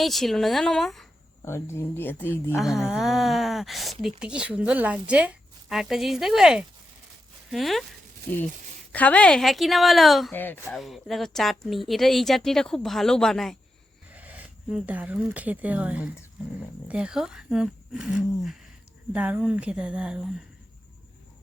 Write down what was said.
ছিল না জানো মা। আর ডিম দিয়ে তুই দিয়ে বানাইতে। আহা, দেখতে কি সুন্দর লাগছে। আর একটা জিনিস দেখবে? হুম। কি? খাবে? হ্যাঁ কি না বলো? হ্যাঁ, খাবো। দেখো চাটনি, এটা এই চাটনিটা খুব ভালো বানায়, দারুণ খেতে হয়। দেখো, দারুণ খেতে হয়, দারুণ।